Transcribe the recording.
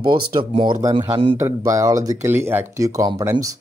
Composed of more than 100 biologically active components.